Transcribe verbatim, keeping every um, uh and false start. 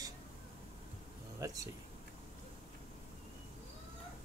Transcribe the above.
Let's see.